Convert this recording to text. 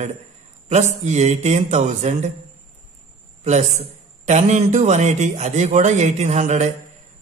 Plus ఈ 18,000 plus 10 into 180, అది కూడా 1800.